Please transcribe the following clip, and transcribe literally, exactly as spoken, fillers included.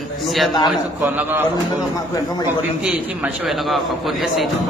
เซียนมวยทุกคนแล้วก็ขอบคุณพวกพี่ๆที่มาช่วยแล้วก็ขอบคุณ เอฟ ซี ทุกคน